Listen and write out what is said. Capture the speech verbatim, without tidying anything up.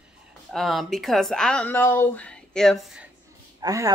Um, because I don't know if I have.